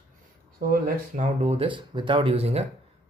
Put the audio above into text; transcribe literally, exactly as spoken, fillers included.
So let's now do this without using a